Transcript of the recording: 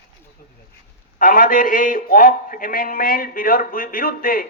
আমাদের এই ওয়াকফ অ্যামেন্ডমেন্ট বিলের বিরুদ্ধে।